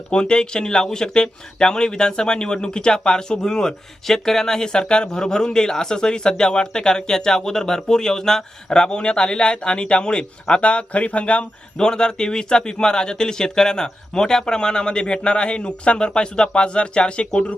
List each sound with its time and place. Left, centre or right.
0.1 s speech: left
11.8 s speech: centre